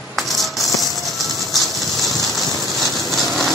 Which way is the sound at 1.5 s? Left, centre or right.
Centre.